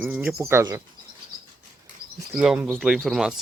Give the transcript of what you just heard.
Nie pokażę. Jest tyle mam dla informacji.